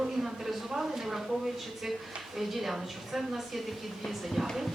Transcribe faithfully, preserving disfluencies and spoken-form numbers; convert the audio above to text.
Інвентаризували, не враховуючи цих е, діляночок. Це в нас є такі дві заяви.